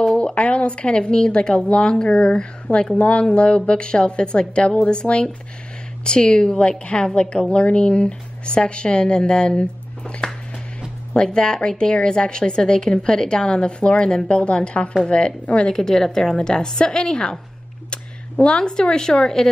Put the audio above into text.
I almost kind of need like a longer, like long, low bookshelf that's like double this length to like have like a learning section, and then like that right there is actually so they can put it down on the floor and then build on top of it, or they could do it up there on the desk. So anyhow, long story short, it